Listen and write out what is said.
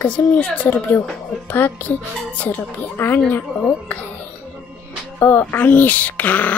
Pokażemy już, co robią chłopaki, co robi Ania, okej. O, Amiszka!